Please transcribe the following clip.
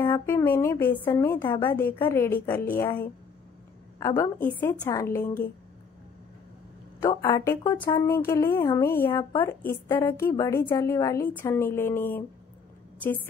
यहाँ पे मैंने बेसन में धाबा देकर रेडी कर लिया है। अब हम इसे छान लेंगे। तो आटे को छानने के लिए हमें यहाँ पर इस तरह की बड़ी जाली वाली छन्नी लेनी है, जिससे।